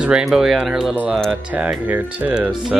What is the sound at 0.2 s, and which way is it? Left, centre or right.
Speech, centre.